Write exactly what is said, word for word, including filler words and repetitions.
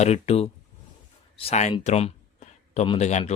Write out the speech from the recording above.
ఆరు టు సాయంత్రం తొమ్మిది గంటల.